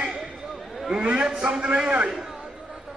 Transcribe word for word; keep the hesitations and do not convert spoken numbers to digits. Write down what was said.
नीयत समझ नहीं आई।